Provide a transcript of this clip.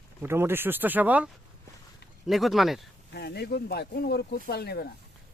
মোটামুটি সুস্থ সবল, নিখুঁত মানের। হ্যাঁ, নিখুঁত ভাই, কোন গরু খুদ পাল নেবে না।